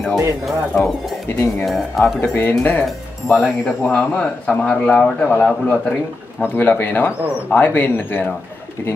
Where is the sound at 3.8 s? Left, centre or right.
Centre.